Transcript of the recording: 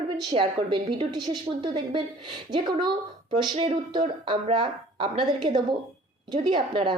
Share করবেন, ভিডিওটি শেষ পর্যন্ত দেখবেন। যে কোনো প্রশ্নের উত্তর আমরা আপনাদেরকে দেবো যদি আপনারা।